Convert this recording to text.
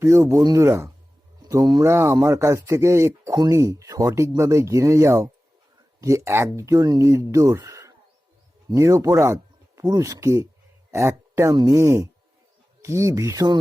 প্রিয় বন্ধুরা, তোমরা আমার কাছ থেকে এক্ষুনি সঠিকভাবে জেনে যাও যে একজন নির্দোষ নিরপরাধ পুরুষকে একটা মেয়ে কি ভীষণ।